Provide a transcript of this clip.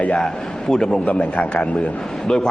ญาผู้ดำรงตำแหน่งทางการเมืองโดย